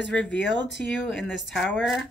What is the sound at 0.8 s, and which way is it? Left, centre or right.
Speech, centre.